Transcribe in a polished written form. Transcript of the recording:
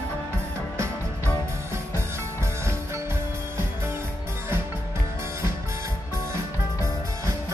(no speech)